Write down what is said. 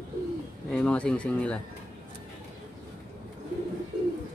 May mga singsing nila.